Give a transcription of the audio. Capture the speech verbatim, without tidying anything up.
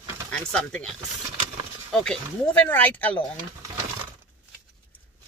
And something else. Okay, moving right along.